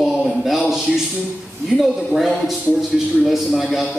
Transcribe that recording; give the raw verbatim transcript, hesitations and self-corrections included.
In Dallas, Houston. You know the Brownwood sports history lesson I got.